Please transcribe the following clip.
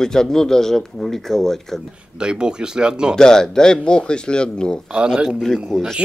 Одно даже опубликовать. Как бы. Дай бог, если одно. Да, дай бог, если одно опубликуешь.